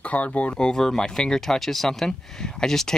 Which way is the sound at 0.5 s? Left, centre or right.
Left.